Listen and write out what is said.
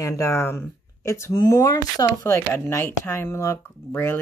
And it's more so for like a nighttime look, really.